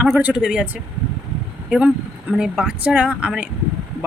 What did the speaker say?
আমার ঘরে ছোটো বেবি আছে, এরকম মানে বাচ্চারা মানে।